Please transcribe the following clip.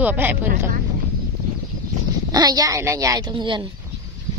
ຖົ່ວໄປໃຫ້ເພິ່ນກ່ອນ. ໃຫ້ຍາຍແລະຍາຍເທິງເຮືອນ.